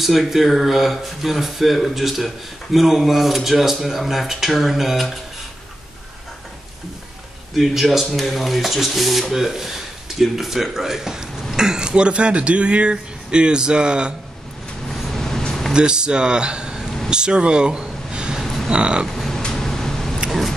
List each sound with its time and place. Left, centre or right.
0.0 s speech: centre
7.5 s speech: centre; by 14.1 s right
14.9 s vehicle: centre
15.7 s speech: right
18.4 s a sound: centre
18.7 s speech: right
19.0 s speech: centre
19.5 s a sound: centre
20.2 s vehicle: centre